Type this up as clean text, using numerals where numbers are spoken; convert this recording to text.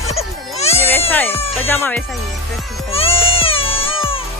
ये वैसा है, पजामा वैसा ही है।